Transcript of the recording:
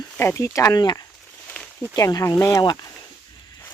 แต่ที่จันทร์เนี่ย ที่แก่งหางแมวอะ่ะ